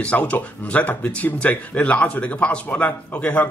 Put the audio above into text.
手續，唔使特別簽證，你拿住你嘅 passport 咧，OK 香。